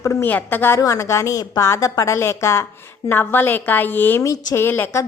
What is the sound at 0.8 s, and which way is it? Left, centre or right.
A woman's voice, left.